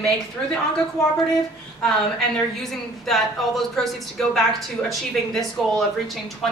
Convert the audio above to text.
Make through the ONCA Cooperative, and they're using that all those proceeds to go back to achieving this goal of reaching